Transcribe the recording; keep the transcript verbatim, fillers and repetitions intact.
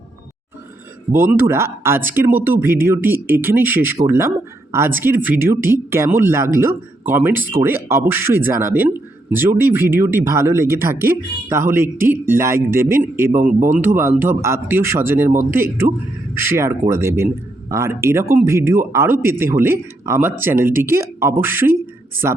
বন্ধুরা, আজকের মতো ভিডিওটি এখানেই শেষ করলাম। আজকের ভিডিওটি কেমন লাগলো কমেন্টস করে অবশ্যই জানাবেন। যদি ভিডিওটি ভালো লেগে থাকে তাহলে একটি লাইক দেবেন এবং বন্ধু বান্ধব, আত্মীয় স্বজনের মধ্যে একটু শেয়ার করে দেবেন। আর এরকম ভিডিও আরও পেতে হলে আমার চ্যানেলটিকে অবশ্যই সাব।